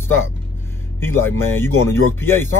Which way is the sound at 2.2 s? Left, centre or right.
Centre.